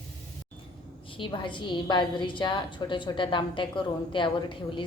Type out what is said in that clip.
ही भाजी बाजरीच्या छोट्या छोट्या दामट्या करून त्यावर ठेवली.